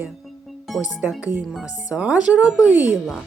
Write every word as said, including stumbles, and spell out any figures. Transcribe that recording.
Ось такий масаж робила.